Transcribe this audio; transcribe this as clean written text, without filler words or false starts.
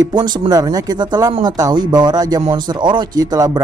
Pun sebenarnya kita telah mengetahui bahwa Raja Monster Orochi telah